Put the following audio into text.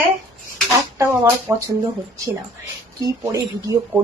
একটাও আমার পছন্দ হচ্ছে না, কি পরে ভিডিও।